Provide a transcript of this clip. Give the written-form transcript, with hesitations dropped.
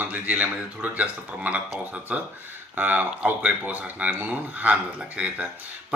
जिल्ह्यामध्ये थोडं जास्त प्रमाणात पावसाचं अवकाळी पाऊस असणार आहे, म्हणून हा अंदाज लक्षात येत आहे.